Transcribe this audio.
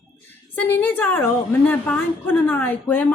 စနေနေ့ကျတော့မနက်ပိုင်း9နာရီခွဲမှ။